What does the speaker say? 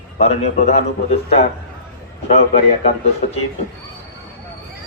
মাননীয় প্রধান উপদেষ্টা সহকারী একান্ত সচিব।